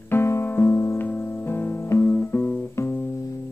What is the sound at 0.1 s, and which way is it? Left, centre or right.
Piano, left.